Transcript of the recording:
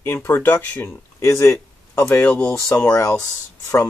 In production, is it available somewhere else from